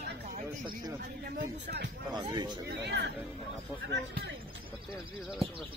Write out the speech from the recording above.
Sad će imati A, dvije će biti. A posle, pa te dvije završeno da su.